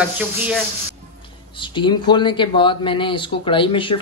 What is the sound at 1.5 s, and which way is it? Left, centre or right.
Speech, centre.